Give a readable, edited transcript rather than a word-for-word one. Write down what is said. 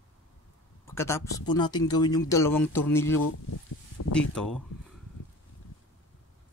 Pagkatapos po natin gawin yung dalawang tornilyo dito,